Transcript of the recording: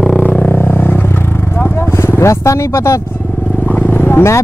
रास्ता नहीं पता, मैप।